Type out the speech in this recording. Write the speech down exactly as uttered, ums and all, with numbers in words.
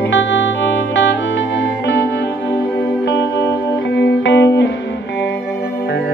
(no speech)